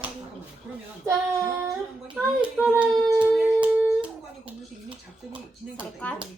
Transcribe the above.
짠! 아, 이뻐라. 잠깐.